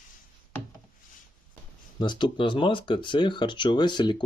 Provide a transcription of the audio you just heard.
Наступна змазка – це харчове силіконове.